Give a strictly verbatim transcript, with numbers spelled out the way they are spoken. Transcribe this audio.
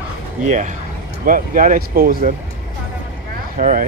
Yeah, but gotta expose them. All right.